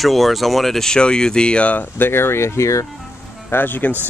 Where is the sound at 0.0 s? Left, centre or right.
Centre.